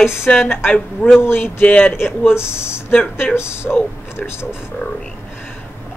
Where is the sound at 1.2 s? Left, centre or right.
Left.